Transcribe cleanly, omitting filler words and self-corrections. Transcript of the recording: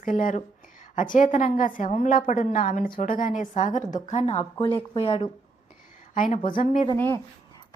తీసుకెళ్లారు. అచేతనంగా శవంలా పడున్న ఆమెను చూడగానే సాగర్ దుఃఖాన్ని ఆపుకోలేకపోయాడు. ఆయన భుజం మీదనే.